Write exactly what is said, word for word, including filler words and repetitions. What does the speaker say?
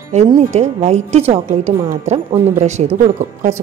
എന്നിട്ട് white chocolate മാത്രം ഒന്ന് ബ്രഷ് ചെയ്ത് കൊടുക്കും. കുറച്ച്.